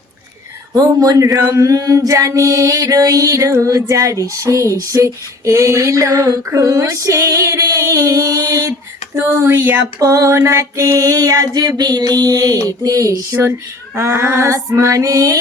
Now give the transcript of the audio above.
ও মন রমজানের ওই রোজার শেষে এলো খুশির ঈদ, তুই আপনাকে আজ বিলিয়ে দে শোন আসমানে।